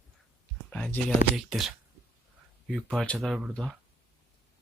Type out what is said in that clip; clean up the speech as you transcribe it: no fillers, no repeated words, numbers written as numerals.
Bence gelecektir. Büyük parçalar burada.